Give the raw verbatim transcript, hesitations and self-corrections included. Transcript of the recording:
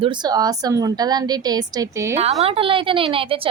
దుర్సు awesome ఉంటదండి taste అయితే. నా మాటలు అయితే నేనైతే.